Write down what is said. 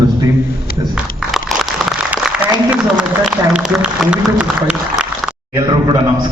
Team. Thank you so much, sir, thank you. ದಯವಿಟ್ಟು ಕೂತ್ಕೊಳ್ಳಿ. ಎಲ್ಲರೂ ಕೂಡ ನಮಸ್ಕಾರ.